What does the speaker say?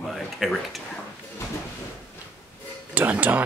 My character. Dun dun.